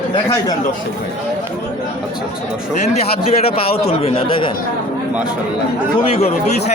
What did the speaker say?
দেখাই দেন দর্শক ভাই। আচ্ছা আচ্ছা দর্শক, দেন দিয়ে হাত দিবে, এটা পাও তুলবে না, দেখেন। মাশাআল্লাহ। খুবই গরু দুই।